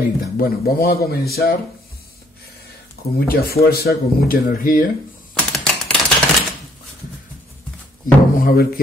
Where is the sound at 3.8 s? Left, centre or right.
Left.